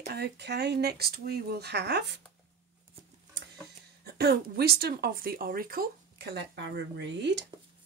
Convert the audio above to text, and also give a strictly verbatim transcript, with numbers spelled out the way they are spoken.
Okay, next we will have Wisdom of the Oracle, Colette Baron Reid.